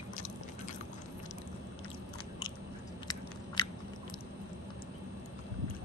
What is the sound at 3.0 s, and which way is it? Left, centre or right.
Biting, centre.